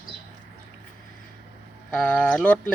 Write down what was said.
รถ